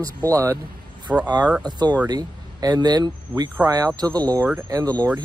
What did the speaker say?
Blood for our authority, and then we cry out to the Lord, and the Lord